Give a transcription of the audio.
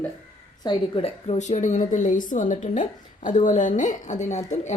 സൈഡിൽ കൂടെ ക്രോഷിയോടെ ഇങ്ങനത്തെ ലേസ് വന്നിട്ടുണ്ട്. അതുപോലെ തന്നെ അതിനകത്തും.